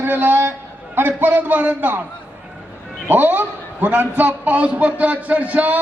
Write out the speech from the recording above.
आहे आणि परत भारंदाज. हो, गुणांचा पाऊस पडतोय अक्षरशः.